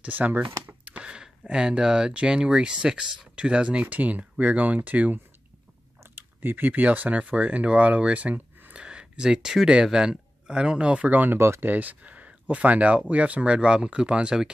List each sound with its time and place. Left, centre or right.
0.0 s speech: right
11.3 s speech: right
11.6 s speech: right; by 14.5 s centre